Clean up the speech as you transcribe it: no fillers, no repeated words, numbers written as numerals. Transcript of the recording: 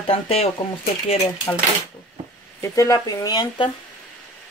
Tanteo, como usted quiere, al gusto. Esta es la pimienta.